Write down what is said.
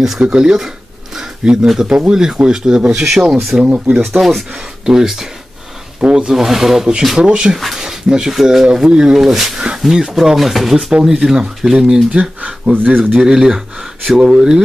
Несколько лет. Видно это по пыли. Кое-что я прочищал, но все равно пыль осталась. То есть, по отзывам, аппарат очень хороший. Значит, выявилась неисправность в исполнительном элементе. Вот здесь, где реле, силовое реле.